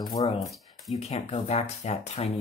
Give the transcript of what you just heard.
The world. You can't go back to that tiny